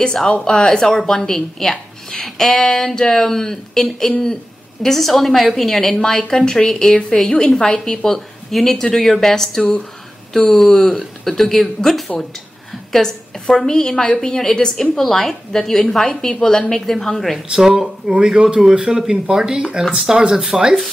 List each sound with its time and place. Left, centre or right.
0.0 s a woman's voice: centre
12.9 s a woman's voice: centre
17.5 s speech: centre